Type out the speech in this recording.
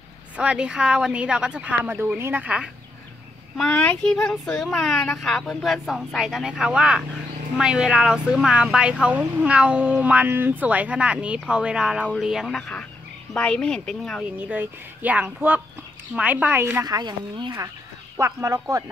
สวัสดีค่ะวันนี้เราก็จะพามาดูนี่นะคะ ไม้ที่เพิ่งซื้อมานะคะ เพื่อนๆสงสัยกันไหมคะว่าทำไมเวลาเราซื้อมาใบเขาเงามันสวยขนาดนี้พอเวลาเราเลี้ยงนะคะ ใบไม่เห็นเป็นเงาอย่างนี้เลย อย่างพวกไม้ใบนะคะ อย่างนี้ค่ะกวักมรกต